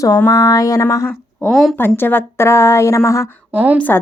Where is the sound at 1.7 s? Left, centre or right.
Left.